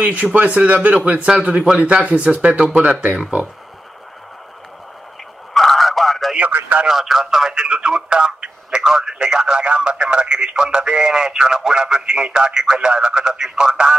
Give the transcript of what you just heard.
Ci può essere davvero quel salto di qualità che si aspetta un po' da tempo. Ma guarda, io quest'anno ce la sto mettendo tutta, la gamba sembra che risponda bene, c'è una buona continuità che quella è la cosa più importante.